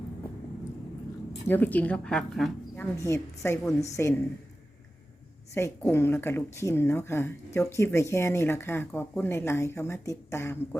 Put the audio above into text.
เดี๋ยวไปกินกับผักค่ะ ยำเห็ดใส่วุ้นเส้น ใส่กุ้งแล้วก็ลูกชิ้นเนาะค่ะ จบคลิปไว้แค่นี้ละค่ะ ขอบคุณหลายๆเข้ามาติดตามกด